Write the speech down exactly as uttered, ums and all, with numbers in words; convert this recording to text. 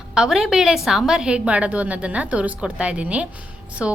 ಅವರೇ ಬೇಳೆ ಸಾಂಬಾರು ಹೇಗೆ ಮಾಡೋದು ಅನ್ನೋದನ್ನು ತೋರಿಸ್ಕೊಡ್ತಾ ಇದ್ದೀನಿ. ಸೊ.